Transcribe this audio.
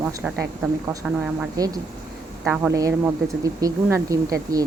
মশলাটা একদমই কষানো আমার রেডি। তাহলে এর মধ্যে যদি বেগুন আর ডিমটা দিয়ে